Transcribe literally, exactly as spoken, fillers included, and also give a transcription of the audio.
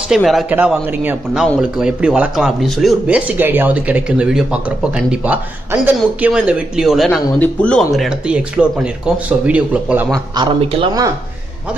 Time யாராவது கெடா வாங்குறீங்க அப்படின்னா உங்களுக்கு எப்படி வளர்க்கலாம் அப்படின்னு சொல்லி ஒரு பேசிக் ஐடியாவது கிடைக்கும் இந்த வீடியோ பார்க்குறப்போ கண்டிப்பாக. அண்ட் then முக்கியமாக இந்த வீடியோவில் நாங்கள் வந்து புல்லு வாங்குற இடத்தையும் எக்ஸ்ப்ளோர் பண்ணியிருக்கோம். ஸோ வீடியோக்குள்ளே போகலாமா, ஆரம்பிக்கலாமா?